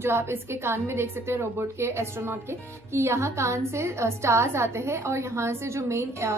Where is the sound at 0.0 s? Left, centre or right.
Right.